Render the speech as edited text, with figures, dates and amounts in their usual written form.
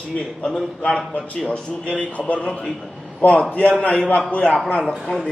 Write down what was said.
છીએ. અનંતકાળ પછી હસું કે નહીં ખબર નથી, પણ અત્યારના એવા કોઈ આપણા લક્ષણ.